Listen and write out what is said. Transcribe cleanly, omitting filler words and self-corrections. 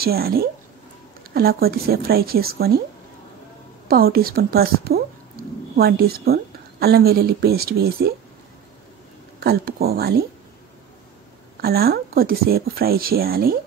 చేయాలి. అలా కొద్దిసేపు ఫ్రై చేసుకొని పావు టీ స్పూన్ పసుపు, 1 టీ స్పూన్ అల్లం వెల్లుల్లి పేస్ట్ వేసి కలుపుకోవాలి. అలా కొద్దిసేపు ఫ్రై చేయాలి.